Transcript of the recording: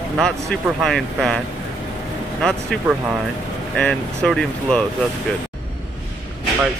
Not super high in fat, not super high, and sodium's low, so that's good. All right,